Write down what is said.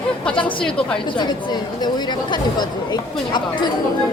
화장실도 갈 줄 알고. 그치. 근데 오히려 행복한 육아지. 그러니까. 아픈.